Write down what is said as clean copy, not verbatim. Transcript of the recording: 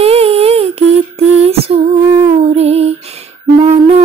ଗୀତି ସୁରେ ମନ।